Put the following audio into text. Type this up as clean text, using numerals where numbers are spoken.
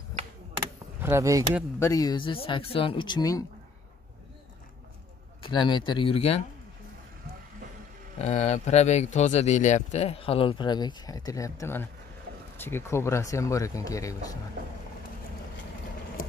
Probegi 183 ming kilometr yurgan. Probeg toza deyilyapti, halol probeg aytilyapti. Mana ichiga kobrasi ham bor ekan, kerak bo'lsa.